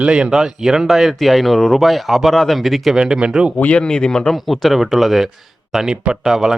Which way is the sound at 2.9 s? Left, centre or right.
Centre.